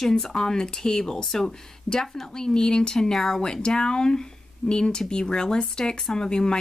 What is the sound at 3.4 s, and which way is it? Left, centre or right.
A woman's voice, left.